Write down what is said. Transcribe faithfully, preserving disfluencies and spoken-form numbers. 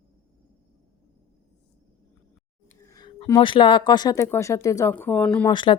মশলা কষাতে কষাতে যখন মশলা